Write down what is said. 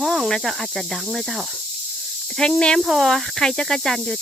ฮ้องนะเจ้า อาจจะดังนะเจ้า แพงแนมผ่อไข่จั๊กจั่นอยู่